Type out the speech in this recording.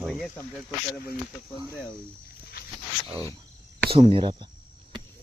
Complaint ಕೊಡ್ತಾರೆ ಬನ್ನಿ ತಪ್ಪು ಅಂದ್ರೆ. ಹೌದು, ಸುಮ್ಮನಿರಪ್ಪ.